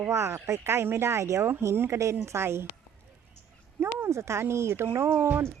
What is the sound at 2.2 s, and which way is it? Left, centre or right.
Speech, right.